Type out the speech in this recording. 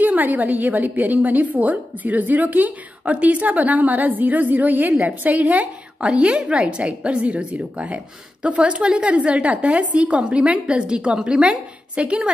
हमारी वाली ये वाली पेयरिंग बनी 4 0 0 की, और तीसरा बना हमारा 0 0, ये लेफ्ट साइड है और ये राइट साइड पर 0 0 का है। तो फर्स्ट वाले का रिजल्ट आता है C complement plus D complement, second वाले।